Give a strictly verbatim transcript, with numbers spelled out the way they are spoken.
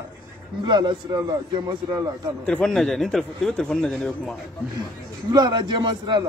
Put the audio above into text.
N bilala sira la, jɛma sira la ka na. Téléphone lajɛ, ni téléphone, i bɛ téléphone lajɛ, ne bɛ kuma. N bilara jɛma sira la.